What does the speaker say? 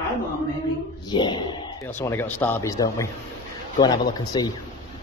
Primark maybe. Yeah. We also want to go to Starbucks, don't we? Go and have a look and see.